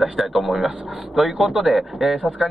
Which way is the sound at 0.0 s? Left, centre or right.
Centre.